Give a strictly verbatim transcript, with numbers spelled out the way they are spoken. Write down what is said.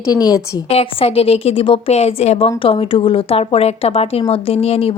কেটে নিয়েছি। এক সাইডে রেখে দিব পেঁয়াজ এবং টমেটোগুলো। তারপর একটা বাটির মধ্যে নিয়ে নিব।